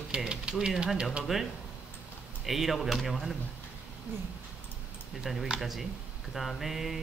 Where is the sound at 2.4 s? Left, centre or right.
Centre.